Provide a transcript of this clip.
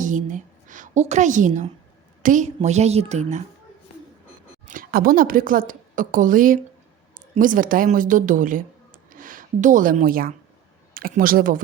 Україно, ти моя єдина. Або, наприклад, коли ми звертаємось до долі. Доле моя, як, можливо,